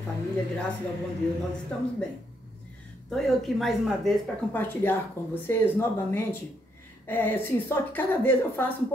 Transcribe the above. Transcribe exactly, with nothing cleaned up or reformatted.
Família, graças ao bom Deus, nós estamos bem. Estou eu aqui mais uma vez para compartilhar com vocês novamente, é, assim, só que cada vez eu faço um pouco.